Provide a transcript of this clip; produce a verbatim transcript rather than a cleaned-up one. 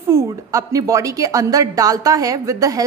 Food अपनी body के अंदर डालता है with the help.